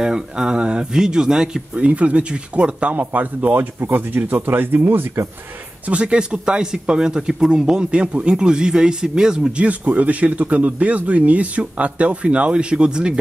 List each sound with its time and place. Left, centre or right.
0.0 s speech: centre; by 5.2 s right
5.9 s speech: centre